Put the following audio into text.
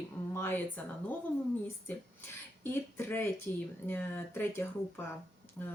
Мається на новому місці. І третя група.